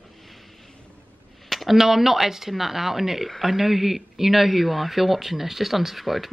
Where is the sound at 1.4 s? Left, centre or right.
Centre.